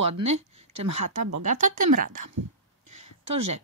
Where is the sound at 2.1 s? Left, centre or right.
Right.